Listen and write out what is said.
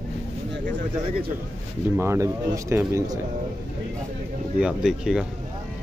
Demand अभी पूछते हैं अभी इनसे, वो भी आप देखिएगा।